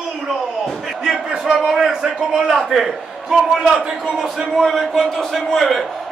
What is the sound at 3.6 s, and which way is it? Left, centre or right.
Speech, centre.